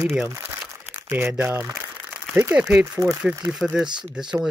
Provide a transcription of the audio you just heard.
Medium. And I think I paid $4.50 for this. This only